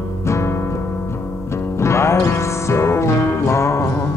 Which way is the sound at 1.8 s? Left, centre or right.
Left.